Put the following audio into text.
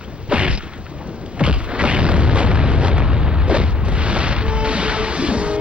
(no speech)